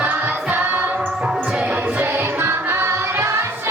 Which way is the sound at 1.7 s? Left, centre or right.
Right.